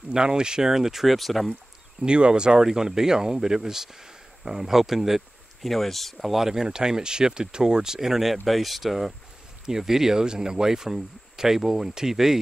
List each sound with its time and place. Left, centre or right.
0.1 s speech: centre
2.0 s speech: centre